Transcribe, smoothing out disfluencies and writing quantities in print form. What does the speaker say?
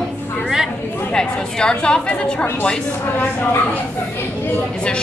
Okay, so it starts off as a turquoise. Is a